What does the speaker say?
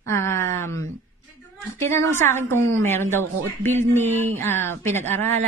Tinanong sa akin kung meron daw akong utbildning, pinag-aralan.